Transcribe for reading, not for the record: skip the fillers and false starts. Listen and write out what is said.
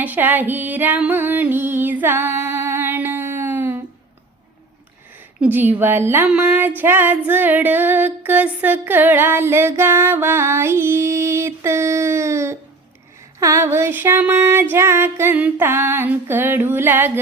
शाहिरामणी जाण. जीवाला माझ्या जड कस कळाल गावाईत, आवशा माझ्या कंतान कडू लाग.